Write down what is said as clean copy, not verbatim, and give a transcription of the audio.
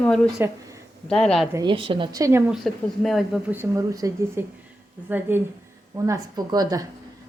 Marusia da radę. Jeszcze naczynia muszę pozmywać, babusia Marusia dzisiaj za dzień. U nas pogoda.